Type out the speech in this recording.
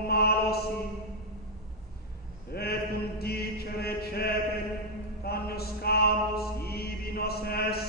Malo sit. Et cum dicere ceperint, agnoscamus ibi nos esse.